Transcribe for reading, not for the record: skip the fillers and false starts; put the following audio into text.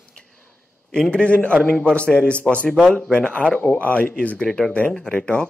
Increase in earning per share is possible when ROI is greater than rate of